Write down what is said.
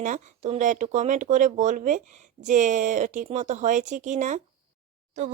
না, তোমরা একটু কমেন্ট করে বলবে যে ঠিকমতো হয়েছে কি না। তো।